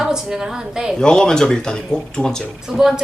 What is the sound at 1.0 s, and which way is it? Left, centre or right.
Speech, centre.